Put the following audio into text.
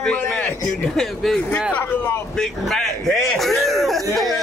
Big Mac. You Big Mac. Talking about Big Mac. Yeah.